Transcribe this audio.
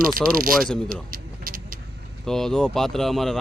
સ્વરૂપ હોય છે મિત્રો. તો જો પાત્ર અમારા.